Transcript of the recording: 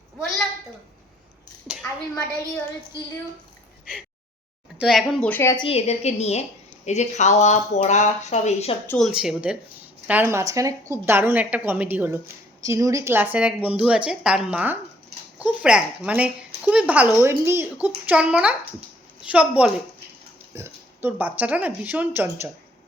বললাম তো, I will murder you, I will kill you. তো এখন বসে আছি এদেরকে নিয়ে, এই যে খাওয়া পড়া সব এইসব চলছে ওদের। তার মাঝখানে খুব দারুণ একটা কমেডি হলো। চিনুরি ক্লাসের এক বন্ধু আছে, তার মা খুব ফ্র্যাঙ্ক, মানে খুবই ভালো, এমনি খুব চনমনা, সব বলে। তোর বাচ্চাটা না ভীষণ চঞ্চল।